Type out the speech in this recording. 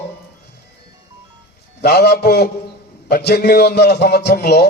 దాదాపు 1800 సంవత్సరంలో.